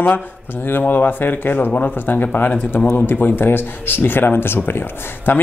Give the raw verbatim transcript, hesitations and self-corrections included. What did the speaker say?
Pues en cierto modo va a hacer que los bonos pues tengan que pagar en cierto modo un tipo de interés ligeramente superior. También